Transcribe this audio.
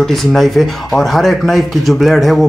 छोटी सी नाइफ है और हर एक नाइफ की जो ब्लेड है वो।